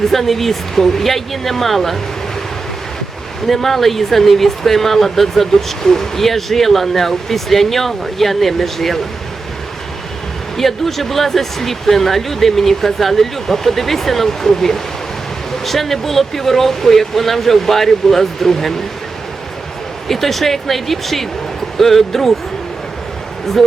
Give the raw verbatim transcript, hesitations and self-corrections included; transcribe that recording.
За невістку. Я її не мала. Не мала її за невістку, я мала до- за дочку. Я жила нею, після нього я ними жила. Я дуже була засліплена. Люди мені казали: "Люба, подивися навкруги". Ще не було півроку, як вона вже в барі була з другими. І той, що як найліпший е, друг.